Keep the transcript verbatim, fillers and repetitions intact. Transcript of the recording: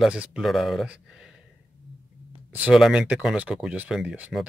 Las exploradoras solamente con los cocuyos prendidos. No.